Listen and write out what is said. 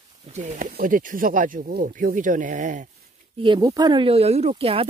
이제 어제 주워가지고 비 오기 전에 이게 모판을요 여유롭게.